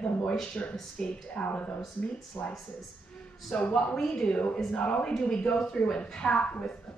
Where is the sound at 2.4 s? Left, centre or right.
Left.